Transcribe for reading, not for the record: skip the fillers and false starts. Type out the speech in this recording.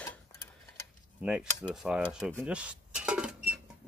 Next to the fire so it can just